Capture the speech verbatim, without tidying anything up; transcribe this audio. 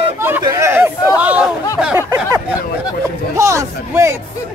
Wow. Pause. Wait.